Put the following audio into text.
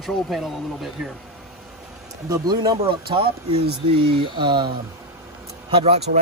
Control panel a little bit here. The blue number up top is the hydroxyl.